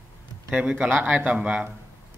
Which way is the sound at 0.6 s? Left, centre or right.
Centre.